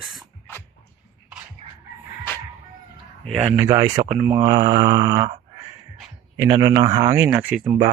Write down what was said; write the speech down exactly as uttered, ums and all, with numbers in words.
Ayan, nag-ayos ako ng mga inano ng hangin, nagsitumba.